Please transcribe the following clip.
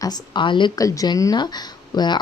அஸ்அலுக்கல் ஜன்னா வ.